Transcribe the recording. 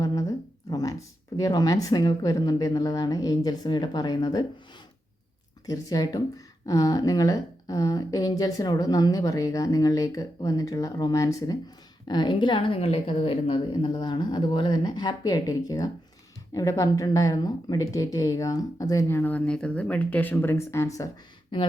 പറഞ്ഞത്? റൊമാൻസ്. പുതിയ റൊമാൻസ് നിങ്ങൾക്ക് വരുന്നുണ്ട് എന്നുള്ളതാണ് ഏഞ്ചൽസും ഇവിടെ പറയുന്നത്. തീർച്ചയായിട്ടും നിങ്ങൾ ഏഞ്ചൽസിനോട് നന്ദി പറയുക നിങ്ങളിലേക്ക് വന്നിട്ടുള്ള റൊമാൻസിന്, എങ്കിലാണ് നിങ്ങളിലേക്ക് അത് വരുന്നത് എന്നുള്ളതാണ്. അതുപോലെ തന്നെ ഹാപ്പി ആയിട്ടിരിക്കുക. ഇവിടെ പറഞ്ഞിട്ടുണ്ടായിരുന്നു മെഡിറ്റേറ്റ് ചെയ്യുക, അത് തന്നെയാണ് വന്നേക്കുന്നത്. Meditation brings answer. നിങ്ങൾ.